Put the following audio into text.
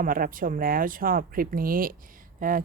มารับชมแล้วชอบคลิปนี้